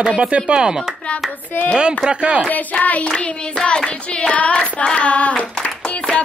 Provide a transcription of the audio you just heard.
Bater palma. Vamos pra cá. Não deixa a inimizade te arrastar.